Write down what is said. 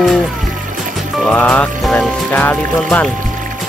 Wah, keren sekali teman-teman.